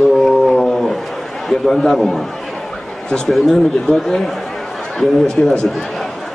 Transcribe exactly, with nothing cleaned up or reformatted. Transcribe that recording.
Το, για το αντάμωμα. Σας περιμένουμε και τότε για να διασκεδάσετε.